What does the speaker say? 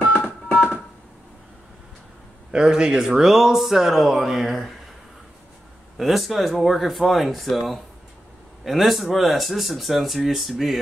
Everything is real settled on here. And this guy's been working fine, so. And this is where that system sensor used to be.